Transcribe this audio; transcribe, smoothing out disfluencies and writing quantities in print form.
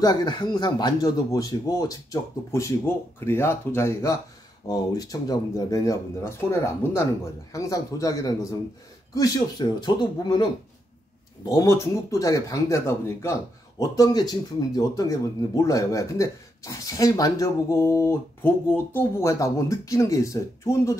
도자기는 항상 만져도 보시고 직접도 보시고 그래야 도자기가 우리 시청자분들, 매니아분들이나 손해를 안 본다는 거죠. 항상 도자기라는 것은 끝이 없어요. 저도 보면은 너무 중국 도자기 방대하다 보니까 어떤 게 진품인지 어떤 게 뭔지 몰라요. 왜? 근데 자세히 만져보고 보고 또 보고 하다 보면 느끼는 게 있어요. 좋은 도자기.